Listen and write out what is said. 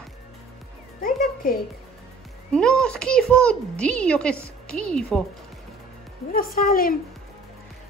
Dai cupcake. No, schifo! Dio, che schifo! Guarda Salem.